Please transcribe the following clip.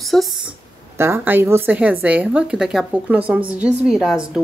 Tá? Aí você reserva, que daqui a pouco nós vamos desvirar as duas.